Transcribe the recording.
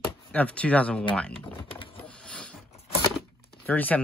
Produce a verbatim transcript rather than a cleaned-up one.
Of two thousand one. thirty-seven.